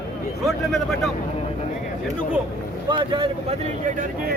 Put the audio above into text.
రోడ్ల మీద పడ్డాం. ఎందుకు? ఉపాధ్యాయులకు బదిలీ చేయడానికి.